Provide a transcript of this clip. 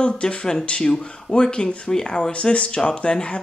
Different to working 3 hours this job, then